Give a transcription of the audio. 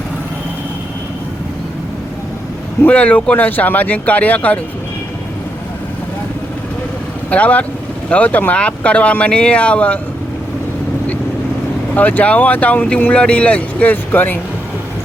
હું એ લોકોને સામાજિક કાર્ય કરું છું, બરાબર? હવે તો માફ કરવામાં નહીં આવે. હવે જાઓ ત્યાં સુધી હું લડી લઈશ કેસ કરી.